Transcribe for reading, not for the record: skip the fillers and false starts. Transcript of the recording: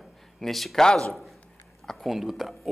Neste caso, a conduta